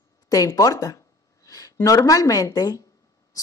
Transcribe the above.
Te importa. Normalmente.